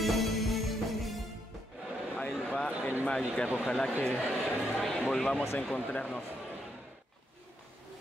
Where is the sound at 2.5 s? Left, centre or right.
Left.